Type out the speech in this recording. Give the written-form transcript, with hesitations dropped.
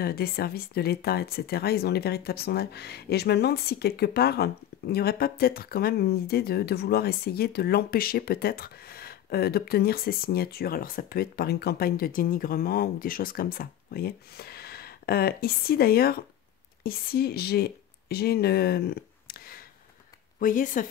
Des services de l'État, etc. Ils ont les véritables sondages. Et je me demande si quelque part, il n'y aurait pas peut-être quand même une idée de vouloir essayer de l'empêcher peut-être d'obtenir ces signatures. Alors ça peut être par une campagne de dénigrement ou des choses comme ça, vous voyez. Ici d'ailleurs, ici j'ai une... Vous voyez, ça